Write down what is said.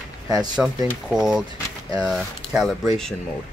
has something called calibration mode.